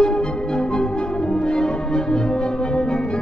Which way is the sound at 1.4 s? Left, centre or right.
Left.